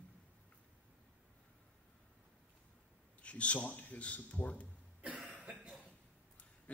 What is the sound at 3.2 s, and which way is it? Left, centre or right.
A man's voice, left.